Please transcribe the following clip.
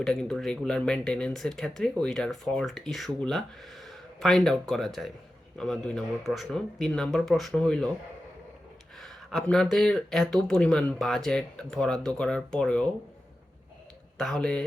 ওইটা কিন্তু রেগুলার মেনটেনেন্সের ক্ষেত্রে ওইটার ফল্ট ইস্যুগুলা ফাইন্ড আউট করা যায়। আমার 2 নম্বর প্রশ্ন। 3 নম্বর প্রশ্ন হইল, আপনাদের এত পরিমাণ বাজেট বরাদ্দ করার পরেও তাহলে